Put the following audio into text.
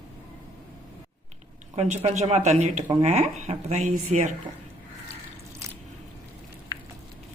கொஞ்சம் கொஞ்சமாக தண்ணி விட்டுக்கோங்க, அப்போ தான் ஈஸியாக இருக்கும்.